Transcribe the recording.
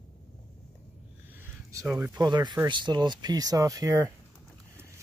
So we pulled our first little piece off here.